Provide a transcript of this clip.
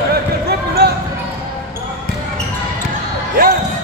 Good, good. Brooklyn up. Yes.